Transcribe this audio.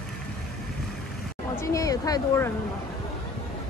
哇，今天也太多人了吧！